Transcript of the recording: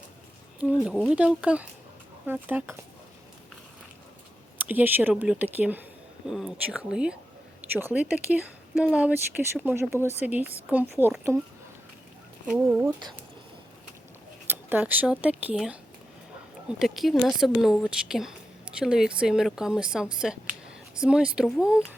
От гойдалка. А так. Я ще роблю такі чехли такі на лавочки, щоб можна було сидіти з комфортом. От. Так що такі. Такі в нас обновочки. Чоловік своїми руками сам все змайстрував.